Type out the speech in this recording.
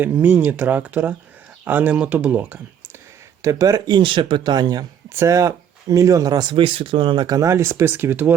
Міні-трактора, а не мотоблока. Тепер інше питання. Це мільйон раз висвітлено на каналі, списки відтворення.